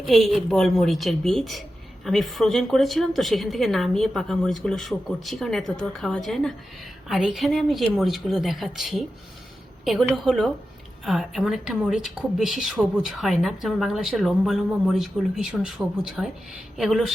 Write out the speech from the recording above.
এই বল মরিচের বীজ আমি ফ্রোজেন করেছিলাম, তো সেখান থেকে নামিয়ে পাকা মরিচগুলো শো করছি, কারণ এত তো আর খাওয়া যায় না। আর এখানে আমি যে মরিচগুলো দেখাচ্ছি এগুলো হলো এমন একটা মরিচ, খুব বেশি সবুজ হয় না, যেমন বাংলাদেশের লম্বা লম্বা মরিচগুলো ভীষণ সবুজ হয়, এগুলো।